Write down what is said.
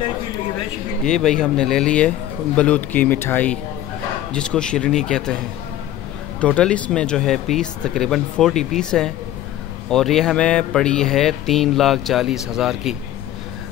ये भाई हमने ले ली है बलूत की मिठाई, जिसको शिरनी कहते हैं। टोटल इसमें जो है पीस तकरीबन 40 पीस हैं और ये हमें पड़ी है 3,40,000 की।